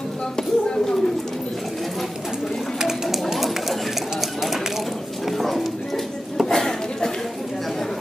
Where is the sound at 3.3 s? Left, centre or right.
Centre.